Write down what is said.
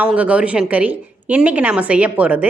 அவங்க கௌரி சங்கரி. இன்றைக்கி நாம் செய்ய போகிறது